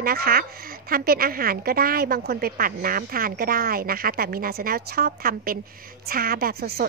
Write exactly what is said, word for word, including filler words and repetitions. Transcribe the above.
นะคะทำเป็นอาหารก็ได้บางคนไปปั่นน้ำทานก็ได้นะคะ แต่มีนาชาแนลชอบทำเป็นชาแบบสดๆ